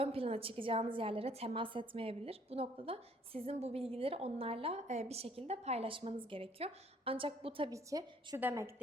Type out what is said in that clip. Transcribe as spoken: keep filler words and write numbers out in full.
Ön plana çıkacağınız yerlere temas etmeyebilir. Bu noktada sizin bu bilgileri onlarla e, bir şekilde paylaşmanız gerekiyor. Ancak bu tabii ki şu demek.